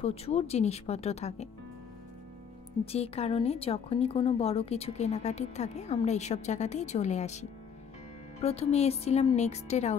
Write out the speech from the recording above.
প্রচুর জিনিসপত্র থাকে, যে কারণে যখনই কোনো বড় কিছু কেনাকাটির থাকে আমরা এইসব জায়গাতেই চলে আসি। প্রথমে এসেছিলাম নেক্সটের।